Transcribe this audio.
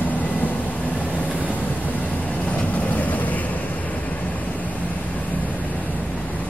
(no speech)